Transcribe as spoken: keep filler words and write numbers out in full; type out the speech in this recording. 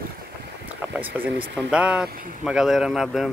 Rapaz fazendo stand-up, uma galera nadando.